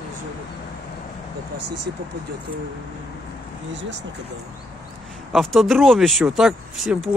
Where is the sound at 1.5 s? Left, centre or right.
Right.